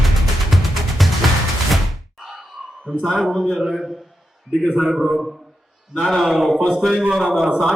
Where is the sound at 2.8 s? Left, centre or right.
Right.